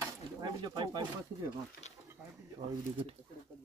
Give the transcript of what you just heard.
Pipe लीजिए, pipe, pipe.